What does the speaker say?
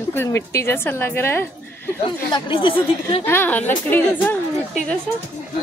बिल्कुल मिट्टी जैसा लग रहा है, लकड़ी जैसा दिख रहा है। हाँ, लकड़ी जैसा, मिट्टी जैसा।